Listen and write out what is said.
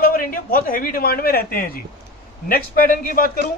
Over India बहुत heavy demand में रहते हैं जी। नेक्स्ट पैटर्न की बात करूं।